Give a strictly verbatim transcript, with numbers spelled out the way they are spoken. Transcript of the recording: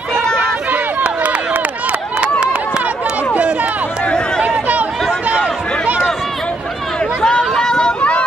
Good job, guys. Good job. Keep it going. Keep it going. Go, yellow.